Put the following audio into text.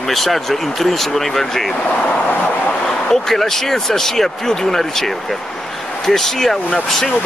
Messaggio intrinseco nei Vangeli, o che la scienza sia più di una ricerca, che sia una pseudo.